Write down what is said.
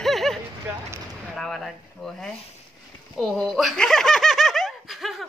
बड़ा वाला वो है। ओहो।